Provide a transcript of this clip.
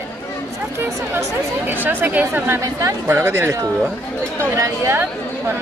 ¿Sabes qué? Eso no sé, yo sé que es ornamental. Bueno, acá tiene el escudo, ¿eh? En realidad, por